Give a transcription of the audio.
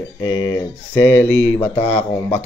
Celi va a estar con